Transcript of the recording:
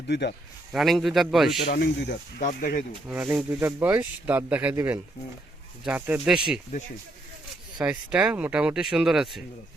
দুই দাঁত। রানিং দুই দাঁত বয়স। রানিং দুই দাঁত, দাঁত দেখাই দিব। রানিং দুই দাঁত বয়স, দাঁত দেখাই দিবেন। জাতের দেশি। দেশি। সাইজটা মোটামুটি সুন্দর আছে।